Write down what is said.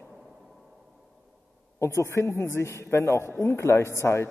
Und so finden sich, wenn auch ungleichzeitig,